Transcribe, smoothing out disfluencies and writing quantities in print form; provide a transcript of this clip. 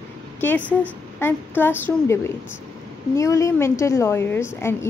Cases and classroom debates. Newly minted lawyers and